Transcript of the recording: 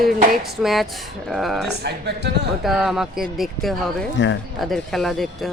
Next match ওটা আমাকে দেখতে হবে, তাদের খেলা দেখতে।